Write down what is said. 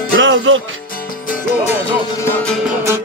Bravo, Doc!